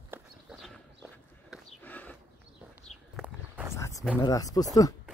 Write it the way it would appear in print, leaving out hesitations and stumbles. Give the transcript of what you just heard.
Sad smo na raspustu.